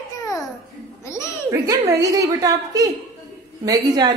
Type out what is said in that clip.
प्रज्ञान Maggi गई बेटा आपकी, मैगी जा रही।